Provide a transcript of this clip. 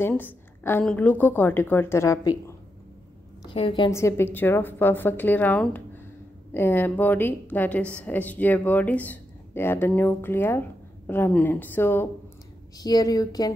And glucocorticoid therapy. Here you can see a picture of perfectly round body, that is HJ bodies. They are the nuclear remnants. So here you can